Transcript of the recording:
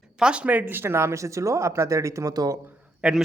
First merit লিস্টে নাম এসেছিলো, আপনাদের রীতিমতো।